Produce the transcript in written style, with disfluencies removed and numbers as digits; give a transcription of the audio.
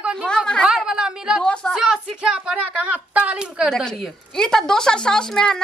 घर वाला मिलत सेहो सिखा पढ़ा के अहाँ तालीम कर देलियै। ई तऽ दोसर साउस में।